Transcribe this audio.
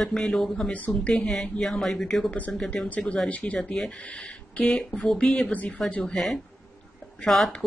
में लोग हमें सुनते हैं या हमारी वीडियो को पसंद करते हैं, उनसे गुजारिश की जाती है कि वो भी ये वजीफ़ा जो है रात को।